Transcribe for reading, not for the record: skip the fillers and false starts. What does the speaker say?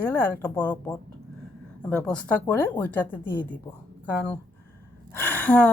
গেলে আর একটা বড় পট ব্যবস্থা করে ওইটাতে দিয়ে দিব। কারণ।